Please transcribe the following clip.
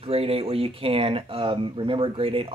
Grade 8 where you can. Remember, Grade 8